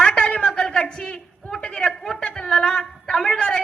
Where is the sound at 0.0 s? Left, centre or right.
Left.